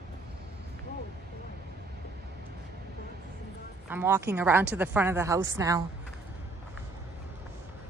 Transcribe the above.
I'm walking around to the front of the house now.